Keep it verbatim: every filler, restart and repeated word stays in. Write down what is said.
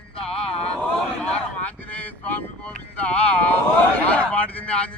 Anjaneya Swamy Govinda. Parvati.